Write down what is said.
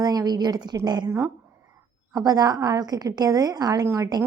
ഞാൻ വീഡിയോ എടുത്തിട്ടുണ്ടായിരുന്നു. അപ്പോൾ അതാ ആൾക്ക് കിട്ടിയത് ആളിങ്ങോട്ടേക്ക്.